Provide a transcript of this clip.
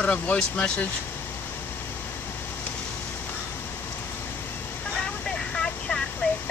A voice message. So that was a hot chocolate.